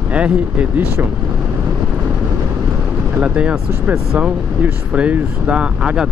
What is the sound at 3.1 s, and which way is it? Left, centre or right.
Speech, centre.